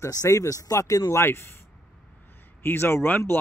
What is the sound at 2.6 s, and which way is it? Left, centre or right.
Speech, left.